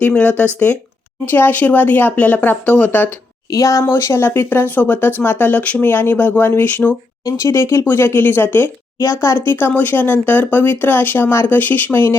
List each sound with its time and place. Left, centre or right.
0.1 s speech: left
1.2 s speech: left
3.5 s speech: left
3.8 s speech: left
7.3 s speech: left